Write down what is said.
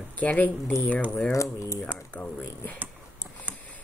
Getting near where we are going.